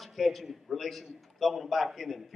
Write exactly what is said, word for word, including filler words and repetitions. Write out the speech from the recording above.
Catching, releasing, throwing them back in, and